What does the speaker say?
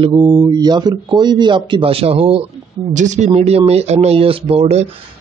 तेलुगु या फिर कोई भी आपकी भाषा हो, जिस भी मीडियम में NIOS board.